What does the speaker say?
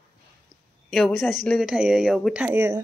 इयावबो सासे लोगो थायो, इयावबो थायो।